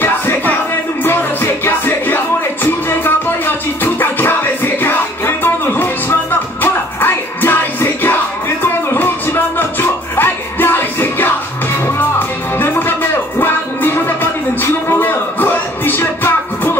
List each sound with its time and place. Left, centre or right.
0.0 s music: left
12.5 s music: left